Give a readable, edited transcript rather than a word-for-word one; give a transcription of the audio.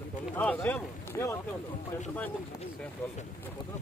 Same same అంతే ఉంటుంది. Centre point నుంచి.